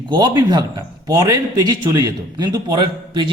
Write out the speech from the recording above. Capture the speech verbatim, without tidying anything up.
গ বিভাগটা পরের পেজে চলে যেত, কিন্তু পরের পেজে।